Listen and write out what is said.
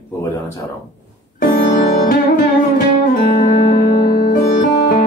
वो बजाना चाह रहा हूँ।